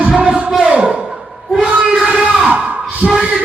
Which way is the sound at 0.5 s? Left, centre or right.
Right.